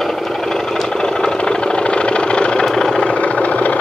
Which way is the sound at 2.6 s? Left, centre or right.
Centre.